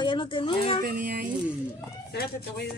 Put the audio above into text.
Ya no tenía. Ya no tenía ahí. Espérate, te voy a